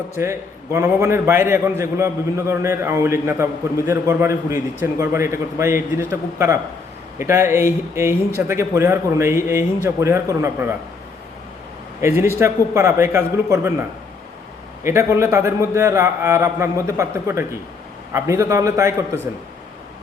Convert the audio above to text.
হচ্ছে গণভবনের বাইরে এখন যেগুলো বিভিন্ন ধরনের আওয়ামী লীগ নেতা কর্মীদের ঘরবাড়ি পুড়িয়ে দিচ্ছেন, ঘরবাড়ি এটা করতে, ভাই এই জিনিসটা খুব খারাপ। এটা এই এই হিংসা থেকে পরিহার করুন, এই এই হিংসা পরিহার করুন আপনারা। এই জিনিসটা খুব খারাপ, এই কাজগুলো করবেন না। এটা করলে তাদের মধ্যে আর আপনার মধ্যে পার্থক্যটা কি? আপনি তো তাহলে তাই করতেছেন।